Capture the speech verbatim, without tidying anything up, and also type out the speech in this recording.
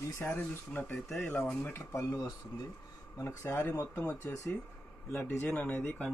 ఈ శారీ చూసుకున్నట్టయితే ఇలా వన్ మీటర్ పళ్ళు వస్తుంది. మనకు శారీ మొత్తం వచ్చేసి ఇలా డిజైన్ అనేది.